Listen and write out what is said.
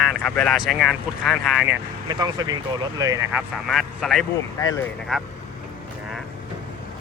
นะครับเวลาใช้งานขุดข้างทางเนี่ยไม่ต้องสวิงตัวรถเลยนะครับ สามารถสไลด์บูมได้เลยนะครับ นะ